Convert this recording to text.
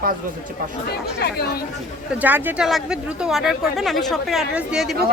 5 গজ হচ্ছে 500 টাকা। তো যার যেটা লাগবে দ্রুত অর্ডার করবেন, আমি শপের অ্যাড্রেস দিয়ে দিব।